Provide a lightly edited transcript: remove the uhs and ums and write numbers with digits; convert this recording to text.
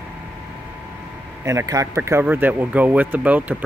And a cockpit cover that will go with the boat to